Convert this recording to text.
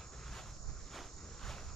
(no speech)